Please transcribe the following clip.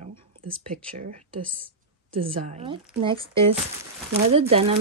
This picture, this design. Next is one of the denim.